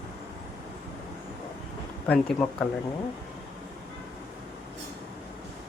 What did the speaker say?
బంతి మొక్కలండి.